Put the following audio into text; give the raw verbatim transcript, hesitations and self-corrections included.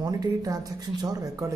Monetary transactions are recorded.